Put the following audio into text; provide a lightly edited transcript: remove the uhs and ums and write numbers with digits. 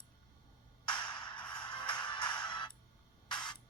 (no speech)